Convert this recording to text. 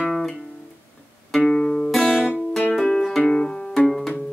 (no speech)